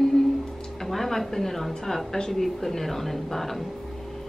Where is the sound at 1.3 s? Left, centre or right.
Centre.